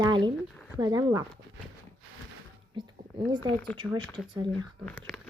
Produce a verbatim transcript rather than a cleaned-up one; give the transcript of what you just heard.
Далі кладемо лапку. Ось таку. Мені здається, чого ще це для хлопчика.